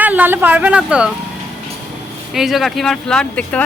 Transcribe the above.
নাহলে পারবে না তো। এই যে কাকিমার ফ্ল্যাট দেখতে।